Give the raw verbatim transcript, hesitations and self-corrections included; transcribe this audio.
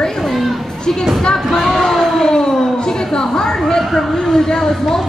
Railing. She gets stopped by oh. She gets a hard hit from Leeloo Dallas.